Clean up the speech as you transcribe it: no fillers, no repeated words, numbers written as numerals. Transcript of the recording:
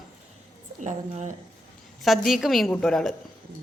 സദ്യക്ക് മീൻ കൂട്ടും ഒരാൾ.